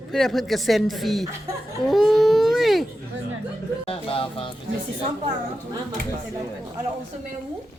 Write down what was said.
เพื่อนเพิ่นก็เซลฟี่โอ้ย Mais c'est sympa, hein. Alors on se met où?